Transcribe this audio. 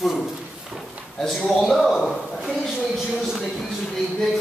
Food. As you all know, occasionally Jews have been accused of being big.